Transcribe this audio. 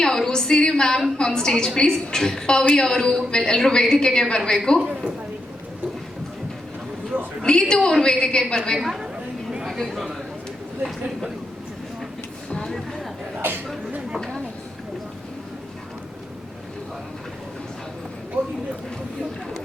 ಅವರು, Siri ma'am on stage please. Pavi ಅವರು, ಎಲ್ಲರೂ ವೇದಿಕೆಗೆ ಬರಬೇಕು. ನೀತು ಅವರು ವೇದಿಕೆಗೆ ಬರಬೇಕು.